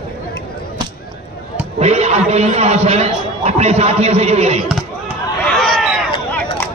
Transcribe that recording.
भाई अब्दुल्ला हसन अपने साथियों से जुड़े।